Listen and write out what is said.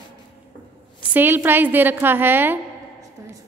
Sale price दे रखा है।